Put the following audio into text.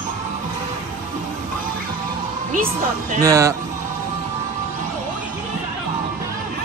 ミスだって。ね。